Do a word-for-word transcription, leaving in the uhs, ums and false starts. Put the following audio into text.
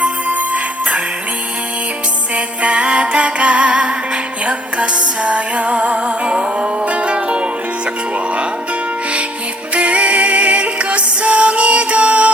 풀잎새 따다가 엮었어요. 시작 좋아. 예쁜 꽃송이도.